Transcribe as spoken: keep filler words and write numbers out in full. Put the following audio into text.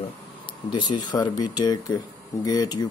This is for B Tech GATE. You.